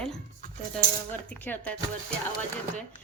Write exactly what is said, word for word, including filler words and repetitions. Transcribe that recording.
तर वरती खेळतायत, वरती आवाज येतोय.